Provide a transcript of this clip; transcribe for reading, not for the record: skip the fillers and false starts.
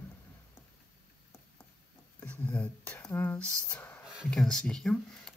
This is a test. You can see here.